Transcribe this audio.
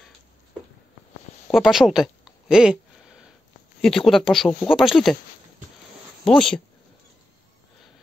Куда пошел-то? Эй! И ты куда-то пошел? Куда пошли-то? Блохи.